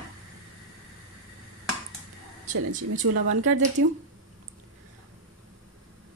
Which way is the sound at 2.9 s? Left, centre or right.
Right.